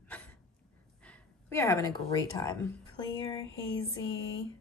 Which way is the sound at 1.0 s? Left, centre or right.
Centre.